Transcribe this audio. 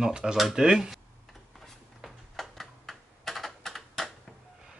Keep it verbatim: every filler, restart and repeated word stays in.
Not as I do.